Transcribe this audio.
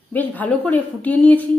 বেশ ভালো করে ফুটিয়ে নিয়েছি।